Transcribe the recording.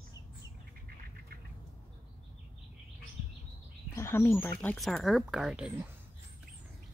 That hummingbird likes our herb garden.